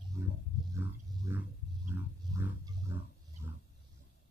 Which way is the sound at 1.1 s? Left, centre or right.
Centre.